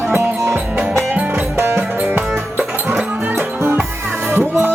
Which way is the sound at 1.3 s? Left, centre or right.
Right.